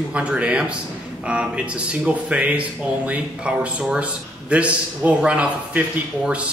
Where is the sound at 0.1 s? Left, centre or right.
Centre.